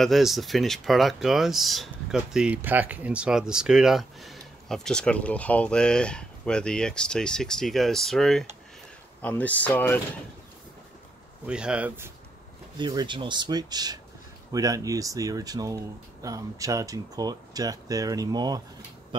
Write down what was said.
There's the finished product, guys. Got the pack inside the scooter. I've just got a little hole there where the XT60 goes through. On this side we have the original switch. We don't use the original charging port jack there anymore.